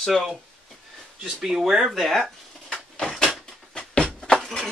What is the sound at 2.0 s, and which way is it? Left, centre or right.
Speech, centre.